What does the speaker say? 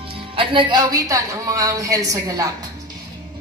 At nag-awitan ang mga anghel sa galak.